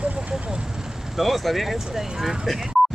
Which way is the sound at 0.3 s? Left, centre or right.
Centre.